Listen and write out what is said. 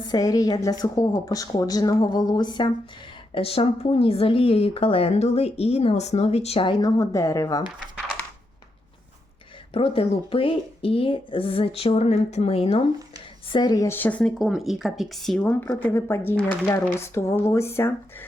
Серія для сухого пошкодженого волосся, шампуні з олією календули і на основі чайного дерева. Проти лупи і з чорним тмином. Серія з часником і капіксілом проти випадіння для росту волосся.